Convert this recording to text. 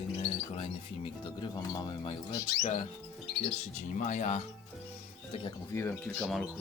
Kolejny filmik dogrywam. Mamy majóweczkę. Pierwszy dzień maja. Tak jak mówiłem, kilka maluchów.